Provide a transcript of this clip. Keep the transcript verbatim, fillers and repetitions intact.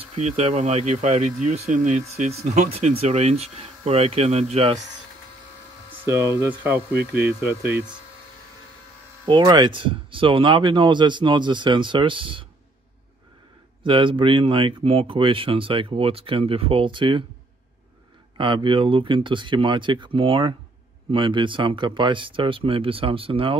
Speed, even like if I reduce it, it's, it's not in the range where I can adjust. So that's how quickly it rotates. All right, so now we know that's not the sensors. That's bring like more questions, like what can be faulty. I will look into schematic more, maybe some capacitors, maybe something else.